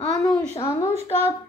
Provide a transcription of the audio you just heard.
Անուշ, անուշ կաթ։